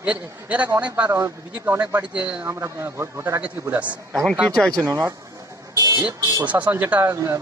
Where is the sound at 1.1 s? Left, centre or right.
Right.